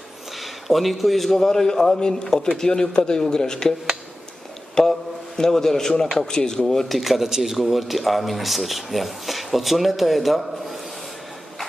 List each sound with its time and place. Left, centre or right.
0.4 s a man's voice: centre
4.8 s a man's voice: centre